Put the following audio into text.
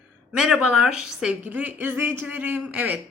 Merhabalar sevgili izleyicilerim. Evet.